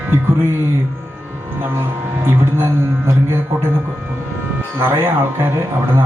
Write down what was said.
ഇക്കുറി നമ്മൾ ഇവിടുന്ന് നെടുങ്കോട്ടയിൽ നിന്ന് നിറയെ ആൾക്കാർ അവിടുന്ന്.